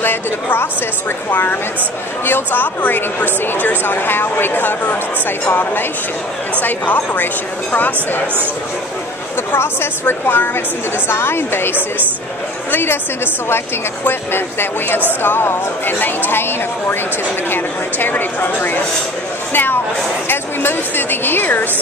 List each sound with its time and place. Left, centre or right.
0.0 s a woman's voice: left
9.5 s a woman's voice: left
12.7 s a woman's voice: left